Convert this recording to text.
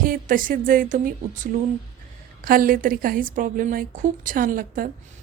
हे तसेच जरी तुम्ही उचलून खाल्ले तरी काहीच प्रॉब्लेम नाही, खूप छान लागतात.